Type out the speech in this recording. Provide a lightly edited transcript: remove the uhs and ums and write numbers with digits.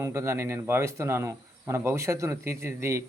ఉంటుందని నేను భావిస్తున్నాను. మన భవిష్యత్తును తీర్చిదిద్ది.